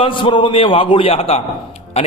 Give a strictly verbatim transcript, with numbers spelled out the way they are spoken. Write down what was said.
સંસ્મરણોને વાગોળ્યા હતા. અને.